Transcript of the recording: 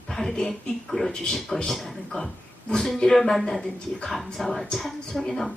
바르게 이끌어 주실 것이라는 것. 무슨 일을 만나든지 감사와 찬송이 넘.